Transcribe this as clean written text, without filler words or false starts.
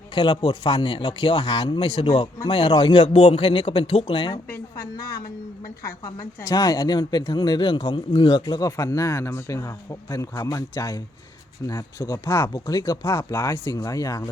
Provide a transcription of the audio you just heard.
แค่เราปวดฟันเนี่ยเราเคี้ยวอาหารไม่สะดวกไม่อร่อยเหงือกบวมแค่นี้ก็เป็นทุกข์แล้ว มันเป็นฟันหน้ามันขาดความมั่นใจ ใช่ อันนี้มันเป็นทั้งในเรื่องของเหงือกแล้วก็ฟันหน้านะมันเป็นความมั่นใจ นะครับสุขภาพบุคลิกภาพหลายสิ่งหลายอย่างเลย